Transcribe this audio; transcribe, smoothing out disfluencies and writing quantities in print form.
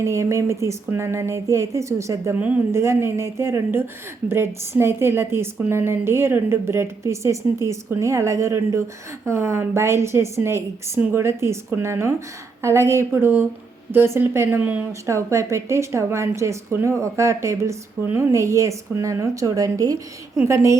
ఏమేమి తీసుకున్నాను అనేది అయితే చూసేద్దాము. ముందుగా నేనైతే 2 బ్రెడ్స్ని అయితే ఇలా తీసుకున్నానండి. 2 బ్రెడ్ పీసెస్ని తీసుకుని అలాగే 2 బాయిల్ చేసిన ఎగ్స్ని కూడా తీసుకున్నాను. అలాగే ఇప్పుడు దోశల పెనము స్టవ్ పై పెట్టి స్టవ్ ఆన్ చేసుకుని 1 టేబుల్ స్పూను నెయ్యి వేసుకున్నాను చూడండి. ఇంకా నెయ్యి.